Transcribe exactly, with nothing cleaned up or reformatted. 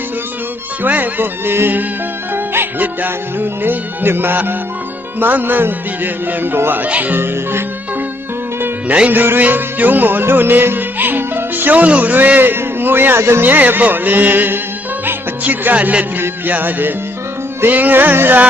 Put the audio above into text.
ဆူဆူရွှဲပေါ်လေ မြတ်တာနုနေနမမမန်တည်တဲ့နင်ဘဝချေနိုင်သူတွေပြုံးမော်လို့နေ ရှုံးသူတွေငိုရသမြဲပေါ့လေ။ အချစ်ကလက်တွေပြတဲ့သင်္ကန်းစာ။